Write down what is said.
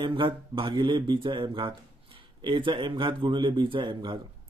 M घात भागिले बीचा एम घात, एचा एम घात गुणिले बीचा एम घात.